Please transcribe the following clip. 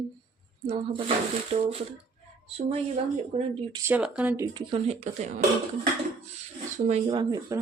ᱱᱚᱣᱟ ᱦᱚᱸ ᱵᱟᱹᱞᱤᱧ ᱤᱫᱤ ᱦᱚᱴᱚ ᱠᱟᱫᱟ᱾ ᱥᱚᱢᱚᱭ ᱜᱮ ᱵᱟᱝ ᱦᱩᱭᱩᱜ ᱠᱟᱱᱟ, ᱰᱤᱭᱩᱴᱤ ᱪᱟᱞᱟᱜ ᱠᱟᱱᱟ, ᱰᱤᱭᱩᱴᱤ ᱠᱷᱚᱱ ᱦᱮᱡ ᱠᱟᱛᱮ ᱱᱚᱜᱼᱚ ᱱᱚᱝᱠᱟ ᱥᱚᱢᱚᱭ ᱜᱮ ᱵᱟᱝ ᱦᱩᱭᱩᱜ ᱠᱟᱱᱟ᱾